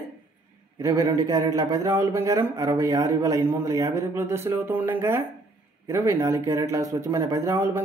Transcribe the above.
22 క్యారెట్ల 10 గ్రాముల బంగారం 66,850 రూపాయల దశలు అవుతూ ఉండగా, 24 క్యారెట్ల స్వచ్ఛమైన 10 గ్రాముల.